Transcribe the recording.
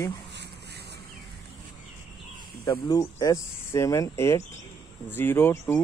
WS 7802।